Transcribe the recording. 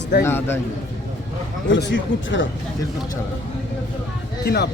না, দেয়নি। ওই চিরকুট ছাড়া? চিরকুট ছাড়া। কি না?